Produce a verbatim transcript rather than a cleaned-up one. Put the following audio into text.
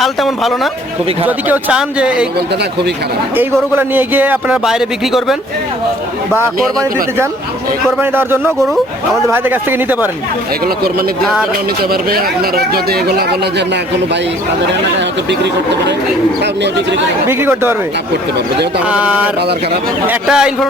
হাল তেমন ভালো না। খুবই খারাপ। যদি কেউ চান যে এই বলতে না, খুবই খারাপ। এই গরুগুলো নিয়ে গিয়ে আপনারা বাইরে বিক্রি করবেন বা কোরবানি দিতে চান, কোরবানি দেওয়ার জন্য গরু আমাদের ভাইদের কাছ থেকে নিতে পারেন। এগুলো কোরবানি দেওয়ার জন্য নিতে পারবে। আপনার যদি এগুলা বলে যে না কোনো ভাই তাদের এলাকায় হয়তো বিক্রি করতে পারে, তাও নিয়ে বিক্রি করে বিক্রি করতে পারবে, লাভ করতে পারবে। যেহেতু আমাদের আর বাজার খারাপ। একটা ইনফরমেশন।